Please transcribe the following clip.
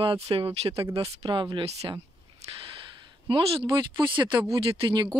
Вообще тогда справлюсь. Может быть, пусть это будет и не год.